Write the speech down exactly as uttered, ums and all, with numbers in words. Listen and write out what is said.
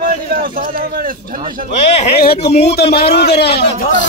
एक मुंह ते मारू जरा।